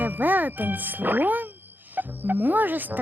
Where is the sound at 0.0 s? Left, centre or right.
Right.